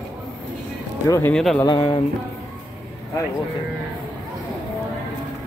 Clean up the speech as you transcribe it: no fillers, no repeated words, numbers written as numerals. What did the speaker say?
Pero general, alangan. Ay, oo, sir.